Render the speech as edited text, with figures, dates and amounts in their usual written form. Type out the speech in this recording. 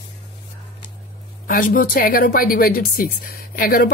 আসবে হচ্ছে 11 পাই ডিভাইডেড 6, 11।